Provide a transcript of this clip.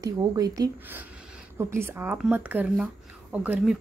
हो गई थी, तो प्लीज़ आप मत करना। और गर्मी।